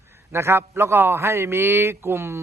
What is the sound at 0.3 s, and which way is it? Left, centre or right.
A man's voice, right.